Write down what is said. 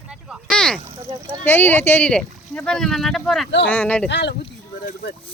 ஆ, தெரியுது தெரியுது. இங்க பாருங்க, நான் நட போறேன். ஆ, நடு.